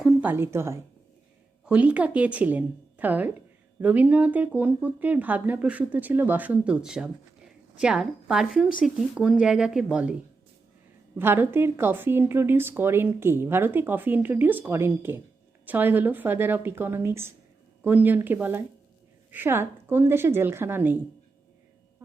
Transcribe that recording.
কখন পালিত হয়? হোলিকা কে ছিলেন? থার্ড, রবীন্দ্রনাথের কোন পুত্রের ভাবনা প্রসূত ছিল বসন্ত উৎসব? 4, পারফিউম সিটি কোন জায়গাকে বলে? ভারতের কফি ইন্ট্রোডিউস করেন কে? ভারতে কফি ইন্ট্রোডিউস করেন কে? 6 হলো father of economics কোনজনকে বলা হয়? 7, কোন দেশে জেলখানা নেই?